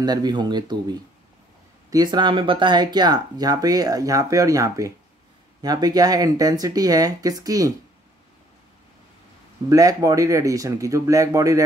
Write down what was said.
अंदर भी होंगे तो भी। तीसरा हमें पता है क्या, यहाँ पे, यहाँ पे और यहाँ पे, यहाँ पे क्या है, इंटेंसिटी है किसकी, black body radiation की। जो ब्लैक बॉडी।